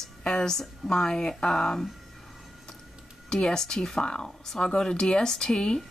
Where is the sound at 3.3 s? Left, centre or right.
Centre.